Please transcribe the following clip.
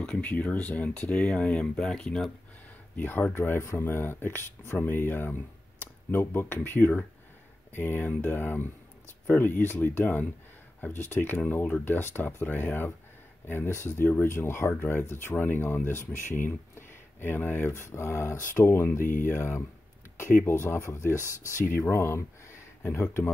Computers, and today I am backing up the hard drive from a notebook computer, and it's fairly easily done. I've just taken an older desktop that I have, and this is the original hard drive that's running on this machine, and I have stolen the cables off of this cdrom and hooked them up.